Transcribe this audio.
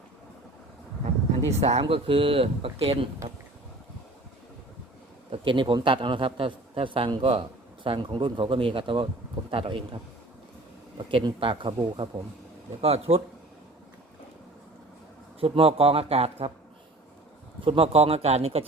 ครับอันที่สามก็คือประเก็นครับ ประเก็นนี่ผมตัดเอานะครับ ถ้าสั่งก็สั่งของรุ่นเขาก็มีครับแต่ว่าผมตัดเอาเองครับ ประเก็นปากคาบูครับผมแล้วก็ชุดหม้อกรองอากาศครับ ชุดหม้อกรองอากาศนี่ก็